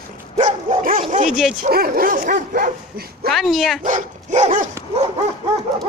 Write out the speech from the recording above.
Сидеть. Ко мне.